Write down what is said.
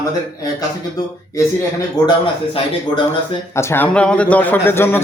আমাদের কাছে কিন্তু এসির এখানে গোডাউন আছে, সাইডে গোডাউন আছে। আচ্ছা, আমরা আমাদের দর্শকদের জন্য।